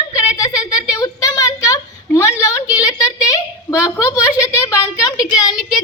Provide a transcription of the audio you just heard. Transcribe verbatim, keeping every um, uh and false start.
करायचं असेल तर ते उत्तम बांधकाम मन लावून केलं तर ते ब- खूप वर्ष ते बांधकाम टिकेल आणि ते.